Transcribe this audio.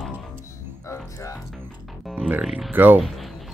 There you go.